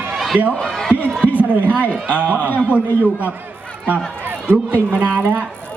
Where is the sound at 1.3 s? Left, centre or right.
Right.